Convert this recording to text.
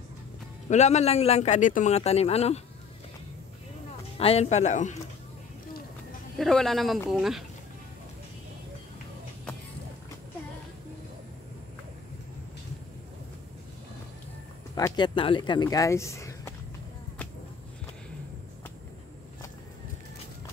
Wala man lang langka dito mga tanim, ano? Ayan pala, oh. Pero wala naman bunga. Paakyat na ulit kami, guys.